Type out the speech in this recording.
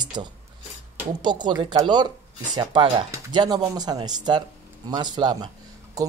Listo. Un poco de calor y se apaga. Ya no vamos a necesitar más flama. Con